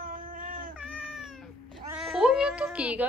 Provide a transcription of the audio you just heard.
こういう時意外。